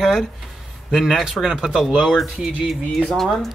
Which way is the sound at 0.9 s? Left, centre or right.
Centre.